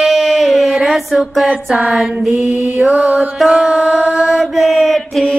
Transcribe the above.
सुख चांदी ओ तो बैठी।